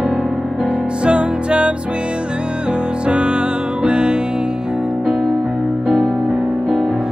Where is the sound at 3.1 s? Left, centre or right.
Right.